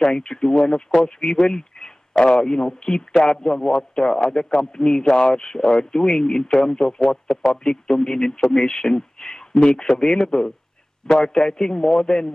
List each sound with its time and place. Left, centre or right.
0.0 s speech: left
1.5 s a sound: left
2.4 s speech: left